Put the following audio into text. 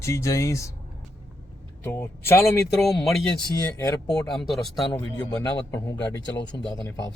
જઈશ. તો ચાલો મિત્રો, મળીએ છીએ એરપોર્ટ. આમ તો રસ્તાનો વિડીયો બનાવત, પણ હું ગાડી ચલાવું છું, દાદાને ફાવશે.